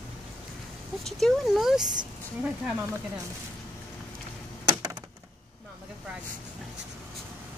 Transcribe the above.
What you doing, Moose? Oh my God, Mom, look at him. Mom, look at Fred.